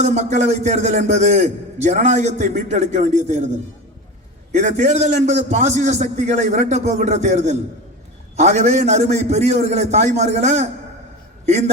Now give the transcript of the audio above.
மக்களவை தேர்தல் என்பது ஜனநாயகத்தை மீட்டெடுக்க வேண்டிய தேர்தல். இந்த தேர்தல் என்பது பாசிச சக்திகளை விரட்டப் போகின்ற தேர்தல். ஆகவே என் அருமை பெரியவர்களை, தாய்மார்களை, இந்த